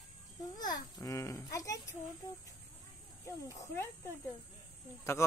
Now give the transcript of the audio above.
Baba. Ada choto 좀 그럴 때도. Taka.